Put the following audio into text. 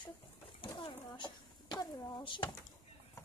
Хорош, хорош.